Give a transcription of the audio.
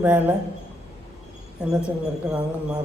மேலே என்ன செஞ்சுருக்கிறாங்க?